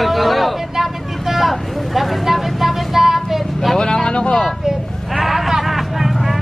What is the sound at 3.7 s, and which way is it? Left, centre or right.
Speech, left.